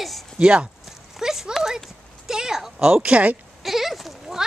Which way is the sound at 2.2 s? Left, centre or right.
Centre.